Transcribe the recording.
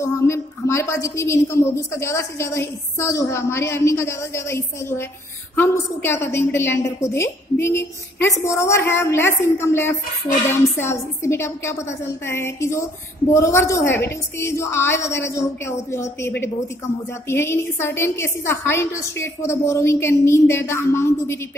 तो हमें हमारे पास जितनी भी इनकम होगी उसका ज़्यादा से ज़्यादा हिस्सा जो है, हमारी अर्निंग का ज़्यादा से ज़्यादा हिस्सा जो है हम उसको क्या कर देंगे बेटे, लेंडर को दे देंगे। Hence borrower have less income left for themselves. इससे बेटा आपको क्या पता चलता है कि जो बोरोवर जो है बेटे उसकी जो आय वगैरह जो है क्या होती है बेटे, बहुत ही कम हो जाती है। In certain cases the high interest rate for the borrowing can mean that the amount to be